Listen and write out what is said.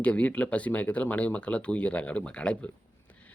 இங்கே வீட்டில் பசி மயக்கத்தில் மனைவி மக்கள்லாம் தூங்கிடுறாங்க. அப்படி களைப்பு.